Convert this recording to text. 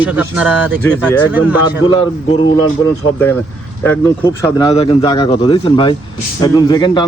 আপনারা দেখতে পাচ্ছেন একদম বাটগুলার গরু উলান পোলান সব দেখেন, একদম খুব স্বাধীন। আর দেখেন জায়গা কত দেখছেন ভাই, একদম যেখানে।